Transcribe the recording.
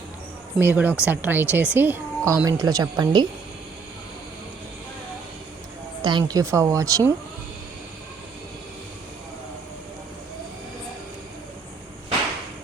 మీరు కూడా ఒకసారి ట్రై చేసి కామెంట్లో చెప్పండి. Thank you for watching.